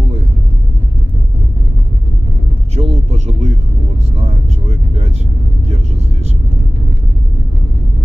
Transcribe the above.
Пчелы у пожилых, вот знаю, человек 5 держит здесь.